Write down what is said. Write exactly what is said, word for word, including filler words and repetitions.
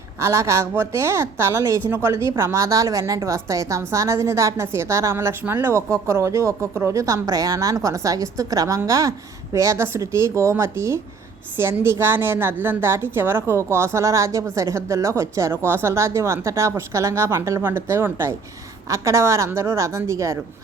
అలా కాకపోతే తల లేచిన కొలది ప్రమాదాలు వెన్నంటి వస్తాయి. తమసానదిని దాటిన సీతారామలక్ష్మణులు ఒక్కొక్క రోజు ఒక్కొక్క రోజు తమ ప్రయాణాన్ని కొనసాగిస్తూ క్రమంగా వేదశృతి, గోమతి, స్యందిక అనే నదులను దాటి చివరకు కోసల రాజ్యపు సరిహద్దుల్లోకి వచ్చారు. కోసల రాజ్యం అంతటా పుష్కలంగా పంటలు పండుతూ ఉంటాయి. అక్కడ వారందరూ రథం దిగారు.